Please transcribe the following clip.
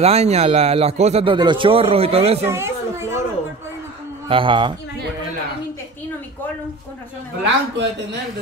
Daña las cosas de los chorros y todo eso. Ajá. Imagínate mi intestino, mi colon, con razón. Blanco de tener.